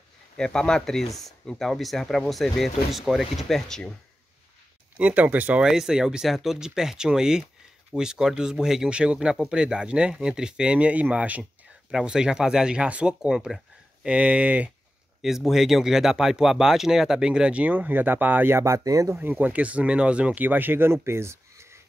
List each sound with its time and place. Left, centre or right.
0.4 s speech: centre
4.9 s speech: right
5.6 s speech: centre; by 11.4 s right
11.9 s speech: centre
15.2 s speech: centre; by 18.5 s right
18.5 s speech: right
19.1 s speech: right